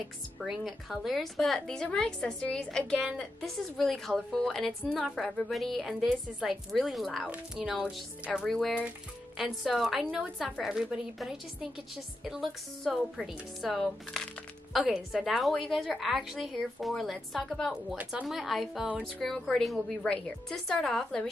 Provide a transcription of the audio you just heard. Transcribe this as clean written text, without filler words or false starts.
Like spring colors. But these are my accessories. Again, this is really colorful and it's not for everybody, and this is like really loud, you know, it's just everywhere. And so I know it's not for everybody, but I just think it looks so pretty. So okay, so now what you guys are actually here for, let's talk about what's on my iPhone. Screen recording will be right here. To start off, let me